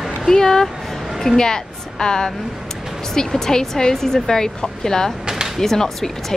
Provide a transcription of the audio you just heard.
Here you can get sweet potatoes. These are very popular. These are not sweet potatoes.